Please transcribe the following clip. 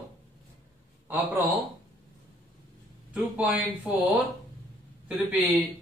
அப்புறம் 2.4 திருப்பி.